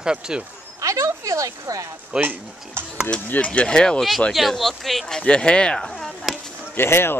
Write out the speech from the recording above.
Crap too. I don't feel like crap. Well, your hair looks like it. Look it. Your hair. Your hair.